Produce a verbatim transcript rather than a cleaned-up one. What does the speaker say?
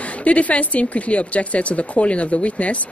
The defense team quickly objected to the calling of the witness.